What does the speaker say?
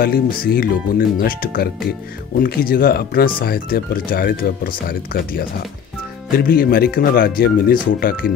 मसीही लोगों ने नष्ट करके उनकी जगह अपना साहित्य प्रचारित व प्रसारित कर दिया था। फिर भी अमेरिकन राज्य मिनेसोटा के।